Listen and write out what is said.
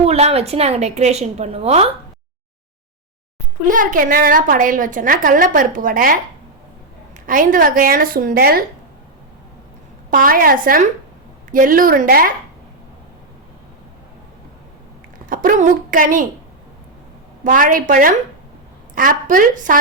பூலாம் வச்சு நாங்கள் டெக்கரேஷன் பண்ணுவோம். பிள்ளையாருக்கு என்னென்னலாம் படையல் வச்சோன்னா கடலப்பருப்பு வடை, 5 வகையான சுண்டல், பாயாசம், எள்ளுருண்டை, அப்புறம் முக்கனி, வாழைப்பழம், ஆப்பிள்.